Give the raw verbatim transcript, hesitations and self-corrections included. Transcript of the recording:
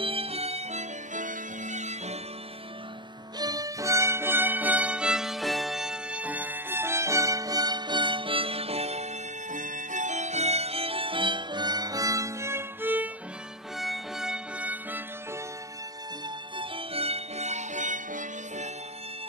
(no speech)